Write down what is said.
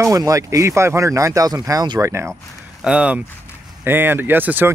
Towing like 8,500, 9,000 pounds right now. And yes, it's towing.